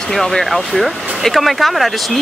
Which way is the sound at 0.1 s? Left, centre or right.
Centre.